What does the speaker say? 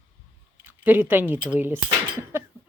Перитоніт виліз.